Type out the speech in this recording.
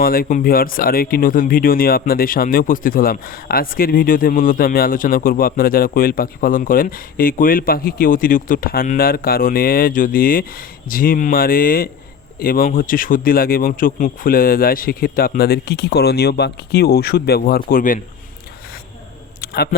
আলাইকুম ভিউয়ার্স, আরও একটি নতুন ভিডিও নিয়ে আপনাদের সামনে উপস্থিত হলাম। আজকের ভিডিওতে মূলত আমি আলোচনা করব আপনারা যারা কোয়েল পাখি পালন করেন, এই কোয়েল পাখিকে অতিরিক্ত ঠান্ডার কারণে যদি ঝিম মারে এবং হচ্ছে সর্দি লাগে এবং চোখ মুখ ফুলে যায়, সেক্ষেত্রে আপনাদের কী কী করণীয় বা কী কী ওষুধ ব্যবহার করবেন। আপনার।